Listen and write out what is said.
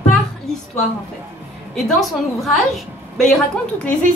Par l'histoire en fait. Et dans son ouvrage, il raconte toutes les